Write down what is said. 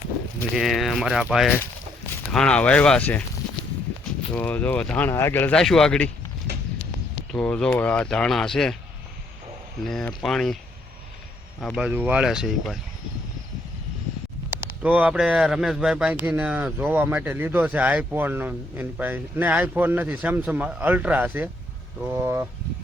ને અમારા ભાઈએ ધાણા વાવ્યા છે. તો જો ધાણા આગળ જઈશું આગળ. તો જો આ ધાણા છે ને પાણી આ બાજુ વાળે છે એ ભાઈ. તો આપણે રમેશભાઈ પાસેથી ને જોવા માટે લીધો છે આઈફોન. એની પાસે ને આઈફોન નથી, સેમસંગ અલ્ટ્રા છે. તો.